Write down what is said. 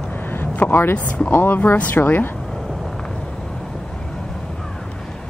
for artists from all over Australia.